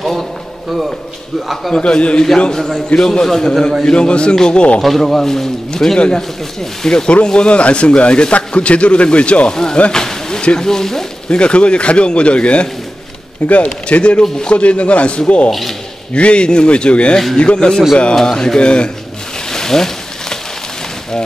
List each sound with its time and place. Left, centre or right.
1.8 s speech: left
4.8 s speech: centre
5.9 s speech: left
6.8 s speech: centre
7.2 s speech: left
9.5 s speech: centre
11.2 s speech: left
19.5 s a sound: centre